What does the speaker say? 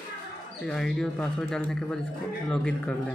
फिर आईडी और पासवर्ड डालने के बाद इसको लॉगिन कर लें।